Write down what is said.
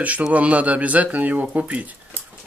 Что вам надо обязательно его купить.